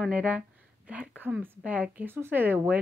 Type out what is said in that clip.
Era "That comes back", eso se devuelve.